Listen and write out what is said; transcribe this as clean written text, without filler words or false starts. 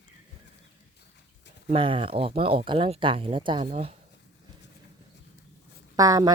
มาออกมาออกกำลังกายเนาะจ้าเนาะ ป่าไม้